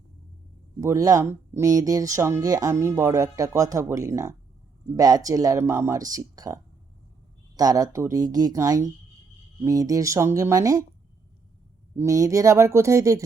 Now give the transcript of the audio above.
বললাম, মেয়েদের সঙ্গে আমি বড় একটা কথা বলি না, ব্যাচেলার মামার শিক্ষা। তারা তো রেগে গাঁই। মেয়েদের সঙ্গে মানে? মেয়েদের আবার কোথায় দেখলে?